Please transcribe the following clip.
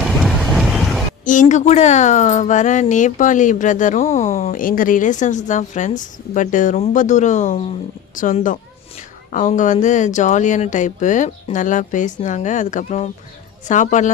எங்கள் கூட வர நேபாளி பிரதரும் எங்கள் ரிலேஷன்ஸ் தான் ஃப்ரெண்ட்ஸ். பட்டு ரொம்ப தூரம் சொந்தம். அவங்க வந்து ஜாலியான டைப்பு, நல்லா பேசினாங்க. அதுக்கப்புறம் சாப்பாடெலாம்.